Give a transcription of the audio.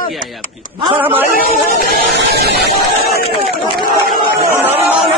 क्या है आपकी? सर हमारी।